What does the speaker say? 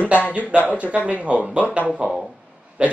Chúng ta giúp đỡ cho các linh hồn bớt đau khổ. Để.